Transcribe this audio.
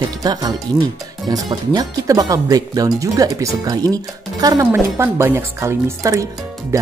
Kita kali ini, yang sepertinya kita bakal breakdown juga episode kali ini karena menyimpan banyak sekali misteri.